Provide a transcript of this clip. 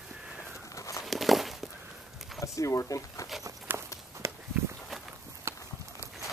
I see you working.